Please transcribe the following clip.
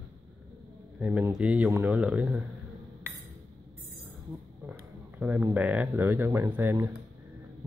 Thì mình chỉ dùng nửa lưỡi thôi. Sau đây mình bẻ lưỡi cho các bạn xem nha.